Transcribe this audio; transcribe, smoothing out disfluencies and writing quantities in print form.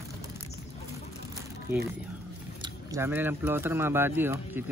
Dami nilang floater mga buddy oh.